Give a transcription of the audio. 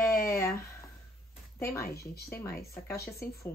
Tem mais, gente, tem mais. A caixa é sem fundo.